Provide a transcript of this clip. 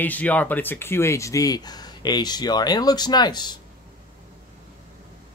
HDR, but it's a QHD HDR, and it looks nice.